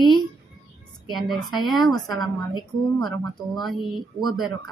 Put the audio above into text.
Sekian dari saya. Wassalamualaikum warahmatullahi wabarakatuh.